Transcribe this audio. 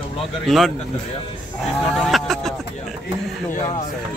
Vlogger in Not- Qatar, yeah. He's not only the chef, yeah. Influencer.